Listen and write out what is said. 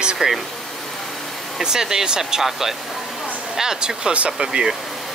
Ice cream. Instead, they just have chocolate. Ah, too close up of you.